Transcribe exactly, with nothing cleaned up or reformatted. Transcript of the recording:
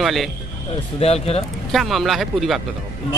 वाले सुदयाल खेरा। क्या मामला है, पूरी बात बताओ।